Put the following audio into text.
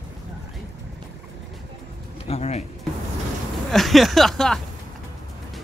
All right.